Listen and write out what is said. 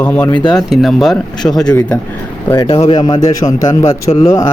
সহমর্মিতা, 3 নম্বর সহযোগিতা। তো এটা হবে আমাদের সন্তান বাৎসল্য।